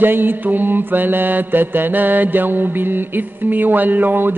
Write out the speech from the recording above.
تناجيتم فلا تتناجوا بالإثم والعدوان.